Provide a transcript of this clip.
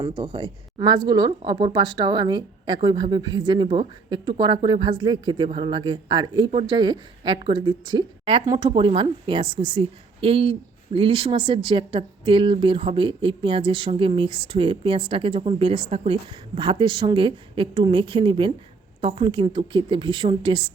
হয়। মাছগুলোর অপর পাশটাও আমি একইভাবে ভেজে নিব। একটু কড়া করে ভাজলে খেতে ভালো লাগে। আর এই পর্যায়ে অ্যাড করে দিচ্ছি এক মুঠো পরিমাণ পেঁয়াজ কুচি। এই ইলিশ মাছের যে একটা তেল বের হবে এই পেঁয়াজের সঙ্গে মিক্সড হয়ে, পেঁয়াজটাকে যখন বেরেস্তা করে ভাতের সঙ্গে একটু মেখে নেবেন তখন কিন্তু খেতে ভীষণ টেস্ট।